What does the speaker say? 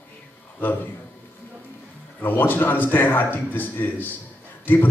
Love you. And I want you to understand how deep this is. Deeper.